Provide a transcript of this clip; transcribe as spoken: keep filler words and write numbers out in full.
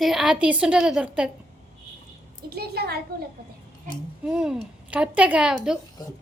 ఆ తీస్తుంటే అది దొరుకుతుంది. ఇట్లా ఇట్లా కలుపు లేకపోతే. ఉమ్, కలిపితే కావద్దు.